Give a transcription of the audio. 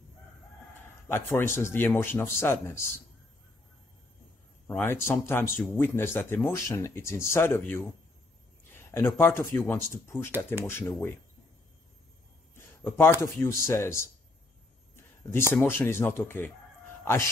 Like, for instance, the emotion of sadness, right? Sometimes you witness that emotion, it's inside of you, and a part of you wants to push that emotion away. A part of you says, this emotion is not okay. I